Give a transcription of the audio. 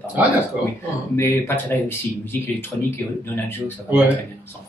Ah d'accord. Oui. Ah. Mais pas très réussi. Musique électronique et Donaggio, ça va pas très bien ensemble.